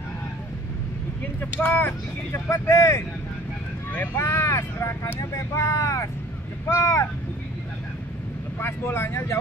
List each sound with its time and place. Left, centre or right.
1.6 s speech: left
3.9 s speech: left
8.5 s speech: left